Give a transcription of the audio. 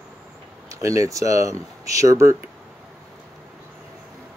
And it's sherbet.